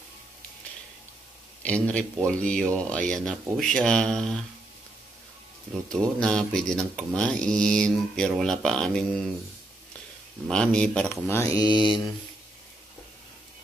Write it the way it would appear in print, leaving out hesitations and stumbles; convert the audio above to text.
And repolyo, ayan na po siya. Luto na, pwede nang kumain. Pero wala pa aming mami para kumain.